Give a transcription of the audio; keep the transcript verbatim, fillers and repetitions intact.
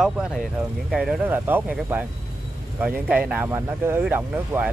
Tốt thì thường những cây đó rất là tốt nha các bạn. Còn những cây nào mà nó cứ ứ đọng nước hoài.